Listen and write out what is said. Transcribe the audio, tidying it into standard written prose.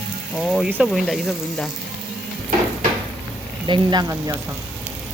어, 있어 보인다, 있어 보인다. 맹랑한 녀석.